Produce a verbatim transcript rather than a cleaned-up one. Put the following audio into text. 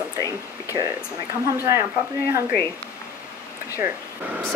Something, because when I come home tonight, I'm probably gonna be hungry for sure.